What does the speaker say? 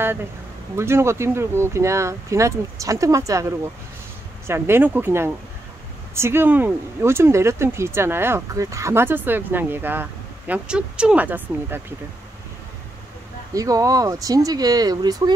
물 주는 것도 힘들고 그냥 비나 좀 잔뜩 맞자 그러고 그냥 내놓고 그냥 지금 요즘 내렸던 비 있잖아요. 그걸 다 맞았어요. 그냥 얘가 그냥 쭉쭉 맞았습니다. 비를. 이거 진즉에 우리 소개.